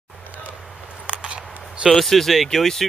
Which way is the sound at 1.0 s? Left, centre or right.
Right.